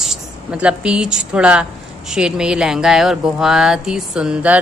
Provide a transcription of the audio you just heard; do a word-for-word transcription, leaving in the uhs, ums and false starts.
मतलब पीच थोड़ा शेड में ये लहंगा है और बहुत ही सुंदर।